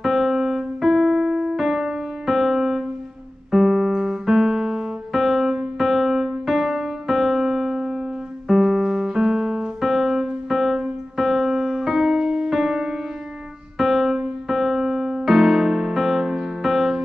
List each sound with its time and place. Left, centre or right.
0.0 s piano: centre
1.2 s piano: centre
1.6 s music: centre
4.4 s music: centre
8.5 s music: centre
12.2 s music: centre
13.7 s music: centre